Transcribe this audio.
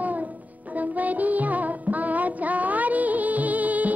संवरिया आचारी।